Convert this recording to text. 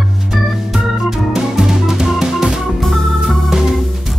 (no speech)